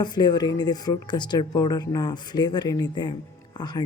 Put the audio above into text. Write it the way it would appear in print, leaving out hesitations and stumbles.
Flavour ಏನಿದೆ, fruit custard ಪೌಡರ್ನ flavour ಏನಿದೆ ಆ.